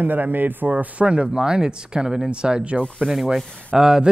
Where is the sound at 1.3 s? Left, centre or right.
Centre.